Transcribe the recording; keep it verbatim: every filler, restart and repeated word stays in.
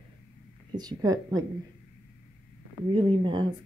Because you got like really mask.